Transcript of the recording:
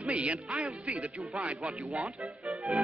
Me, and I'll see that you find what you want.